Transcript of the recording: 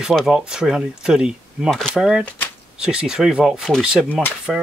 5 volt 330 microfarad, 63 volt 47 microfarad.